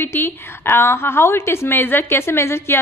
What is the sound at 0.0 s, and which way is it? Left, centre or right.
A woman's voice, left.